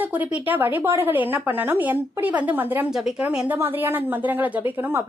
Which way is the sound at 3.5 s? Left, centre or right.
Right.